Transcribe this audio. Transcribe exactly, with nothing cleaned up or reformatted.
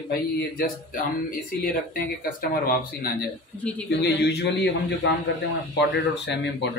भाई ये जस्ट हम इसीलिए रखते हैं कि कस्टमर वापसी ना जाए, जी जी क्योंकि यूजुअली हम जो काम करते हैं वो इम्पोर्टेड और सेमी इम्पोर्टेड।